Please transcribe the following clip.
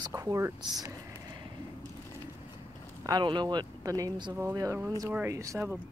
Quartz. I don't know what the names of all the other ones were. I used to have a